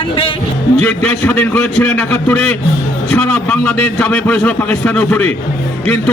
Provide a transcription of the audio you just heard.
যে দেশ স্বাধীন করেছিলেন ৭১-এ, সারা বাংলাদেশ ঝাঁপিয়ে পড়েছিল পাকিস্তানের উপরে, কিন্তু।